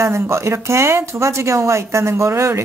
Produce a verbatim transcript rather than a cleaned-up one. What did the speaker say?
있다는 거, 이렇게 두 가지 경우가 있다는 거를.